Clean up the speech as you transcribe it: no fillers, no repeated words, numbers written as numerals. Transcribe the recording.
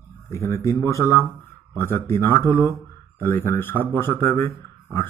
এখানে 3 বসালাম, 5 আর 3 8 হলো, তাহলে এখানে 7 বসাতে হবে, 8।